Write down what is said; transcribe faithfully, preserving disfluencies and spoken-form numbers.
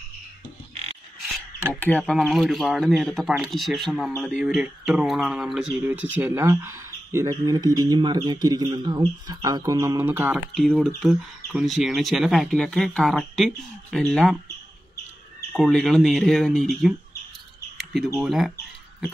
Okay, അപ്പം നമ്മൾ ഒരുപാട് നേരത്തെ പണിക്ക് ശേഷം നമ്മളിത് ഒരു എട്ട് റോളാണ് നമ്മൾ ചെയ്ത് വെച്ച്. ചില ഇതിലൊക്കെ ഇങ്ങനെ തിരിഞ്ഞും മറിഞ്ഞൊക്കെ ഇരിക്കുന്നുണ്ടാവും. അതൊക്കെ ഒന്ന് നമ്മളൊന്ന് കറക്റ്റ് ചെയ്ത് കൊടുത്ത് ഒന്ന് ചെയ്യണം. ചില പാക്കിലൊക്കെ കറക്റ്റ് എല്ലാ കൊള്ളികളും നേരെ തന്നെ ഇരിക്കും. ഇതുപോലെ.